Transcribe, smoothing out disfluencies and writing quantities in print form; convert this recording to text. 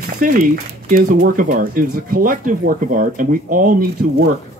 City is a work of art. It is a collective work of art, and we all need to work.